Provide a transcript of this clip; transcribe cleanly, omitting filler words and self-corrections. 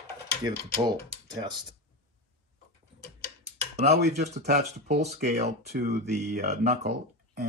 Give it the pull test. Now we've just attached the pull scale to the knuckle.